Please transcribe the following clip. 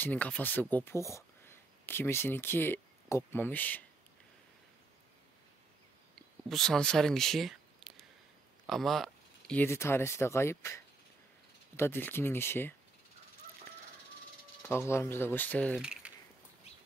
Kimisinin kafası kopuk, kimisininki kopmamış. Bu sansarın işi ama 7 tanesi de kayıp. Bu da dilkinin işi. Tavuklarımızı da gösterelim.